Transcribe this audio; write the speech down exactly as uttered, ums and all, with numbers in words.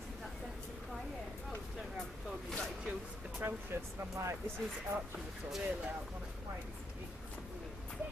That sense of quiet. Oh, turned around and told me his attitude's atrocious, and I'm like, this is Archie we're talking Really? about, one of quietest kids.